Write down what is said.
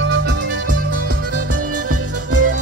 (no speech)